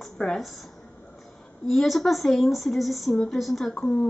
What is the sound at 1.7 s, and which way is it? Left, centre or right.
A woman's voice, centre.